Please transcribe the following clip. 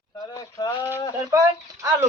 ખરેખર. સરપંચ, આ.